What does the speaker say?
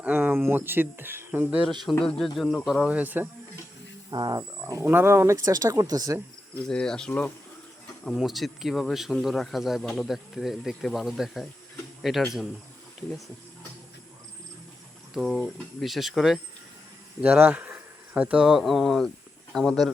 মসজিদের সৌন্দর্যের জন্য করা হয়েছে। আর ওনারা অনেক চেষ্টা করতেছে যে আসলে মসজিদ কিভাবে সুন্দর রাখা যায়, ভালো দেখতে দেখতে ভালো দেখায়, এটার জন্য, ঠিক আছে। তো বিশেষ করে যারা হয়তো আমাদের।